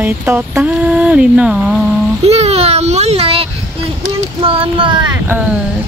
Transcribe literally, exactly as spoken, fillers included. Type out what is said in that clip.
To ta đi nó. Ờ.